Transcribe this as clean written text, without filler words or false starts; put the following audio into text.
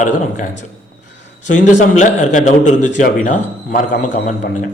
தான் நமக்கு answer. So இந்த சம்மில் இருக்க டவுட் இருந்துச்சு அப்படின்னா மறக்காமல் கமெண்ட் பண்ணுங்கள்.